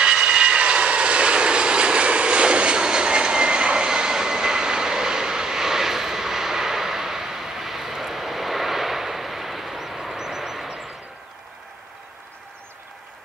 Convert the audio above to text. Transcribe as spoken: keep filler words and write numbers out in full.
(no speech)